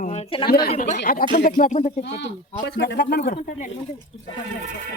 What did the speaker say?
అటువంటి పెట్టు, అటువంటి పెట్టు. నన్ను కూడా.